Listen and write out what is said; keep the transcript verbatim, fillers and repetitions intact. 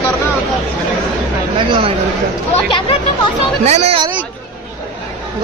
मैं भी होना इधर। कैमरा इतना पास। नहीं नहीं, अरे।